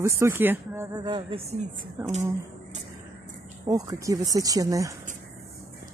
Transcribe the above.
Высокие. Да-да-да, гостиница. Ох, какие высоченные.